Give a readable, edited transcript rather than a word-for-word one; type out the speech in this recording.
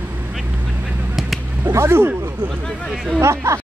Aduh.